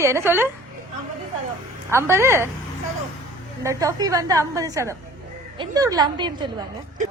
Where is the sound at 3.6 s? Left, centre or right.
Centre.